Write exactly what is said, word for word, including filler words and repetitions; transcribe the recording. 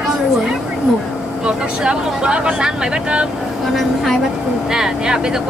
Con uống một. Một cốc sữa một bữa con ăn mấy bát cơm? Con ăn hai bát cơm. À, thế à, bây giờ cô.